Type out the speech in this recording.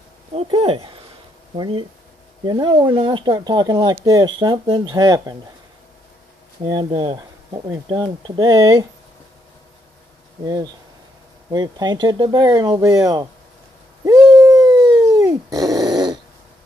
Okay, when you know when I start talking like this, something's happened. And what we've done today is we've painted the Berrymobile. Yay!